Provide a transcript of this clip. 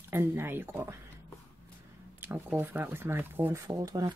And there you go. I'll go over that with my bone fold when I've